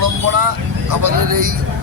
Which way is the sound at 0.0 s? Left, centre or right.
Right.